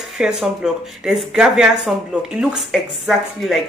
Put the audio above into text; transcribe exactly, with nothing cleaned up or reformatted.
Fair sunblock. There's Gavia sunblock. It looks exactly like